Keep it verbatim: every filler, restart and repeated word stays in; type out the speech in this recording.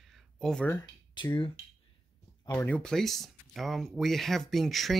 Over to our new place. Um, we have been training.